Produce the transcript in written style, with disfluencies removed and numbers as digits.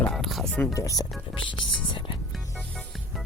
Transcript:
Arxasını göstərməmişik sizlərə.